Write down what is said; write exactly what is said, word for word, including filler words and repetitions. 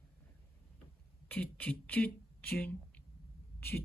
チュチュチュチュン。チュ。